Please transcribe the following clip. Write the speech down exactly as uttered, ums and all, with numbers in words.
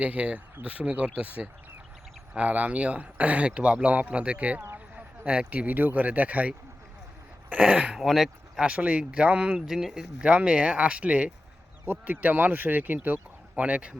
দেখে দুষ্টুমি করতেছে। আর আমিও একটু ভাবলাম আপনাদেরকে একটি ভিডিও করে দেখাই। অনেক আসলে গ্রাম গ্রামে আসলে প্রত্যেকটা মানুষেরই কিন্তু অনেক।